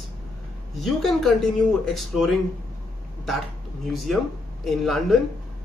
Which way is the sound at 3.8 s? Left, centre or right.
Centre.